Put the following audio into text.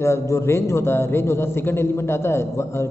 जो रेंज होता है, सेकंड एलिमेंट आता है।